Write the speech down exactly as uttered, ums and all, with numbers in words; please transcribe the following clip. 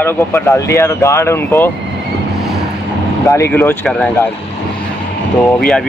के ऊपर डाल दिया और गार्ड उनको गाली गलौज कर रहे हैं गार्ड। तो अभी अभी।